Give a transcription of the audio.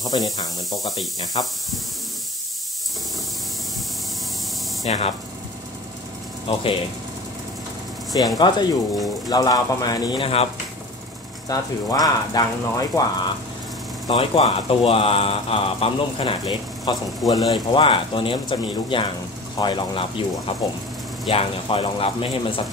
เข้าไปในถังเหมือนปกตินะครับ เนี่ยครับ โอเค เสียงก็จะอยู่ราวๆประมาณนี้นะครับ จะถือว่าดังน้อยกว่า ตัว ปั๊มลมขนาดเล็กพอสมควรเลย เพราะว่าตัวนี้มันจะมีลูกยางคอยรองรับอยู่ครับผม ยางเนี่ยคอยรองรับไม่ให้มันสะ